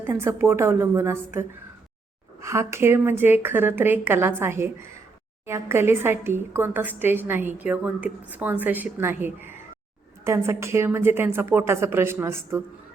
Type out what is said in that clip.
त्यांचं पोट अवलंबून असतं. हा खेळ म्हणजे खरं तर एक कलाच आहे. या कलेसाठी कोणता स्टेज नाही किंवा कोणती स्पॉन्सरशिप नाही. त्यांचा खेळ म्हणजे त्यांचा पोटाचा प्रश्न असतो.